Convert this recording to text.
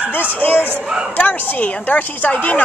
This is Darcy, and Darcy's ID